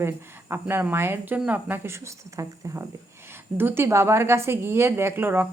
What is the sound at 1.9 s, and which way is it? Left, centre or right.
Speech, right.